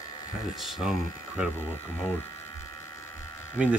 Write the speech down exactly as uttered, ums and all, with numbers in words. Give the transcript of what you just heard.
That is some incredible locomotive. I mean, the